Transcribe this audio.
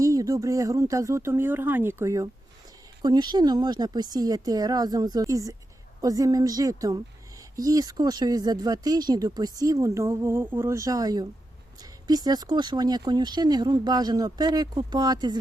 Удобрює ґрунт азотом і органікою. Конюшину можна посіяти разом із озимим житом. Її скошують за 2 тижні до посіву нового урожаю. Після скошування конюшини ґрунт бажано перекопати.